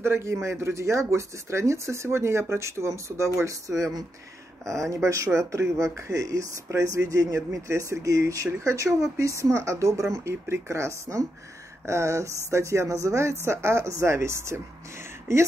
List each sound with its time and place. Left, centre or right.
0.0 s speech: right